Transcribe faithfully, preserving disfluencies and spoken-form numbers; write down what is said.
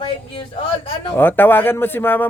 Five years old. Ano? Oh, tawagan mo si mama.